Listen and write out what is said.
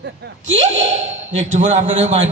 কি? একটু পর আপনার।